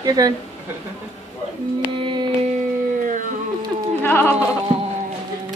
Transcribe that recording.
Your turn. No.